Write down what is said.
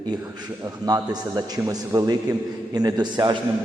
І гнатися за чимось великим і недосяжним.